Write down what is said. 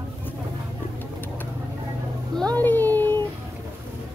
Molly.